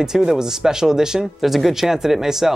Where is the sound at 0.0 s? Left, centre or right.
Centre.